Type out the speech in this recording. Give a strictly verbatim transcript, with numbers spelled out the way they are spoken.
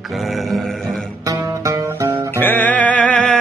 Campo.